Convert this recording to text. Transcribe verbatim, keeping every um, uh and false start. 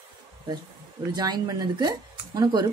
ஒரு ஜாயின் பண்ணதுக்கு உனக்கு ஒரு.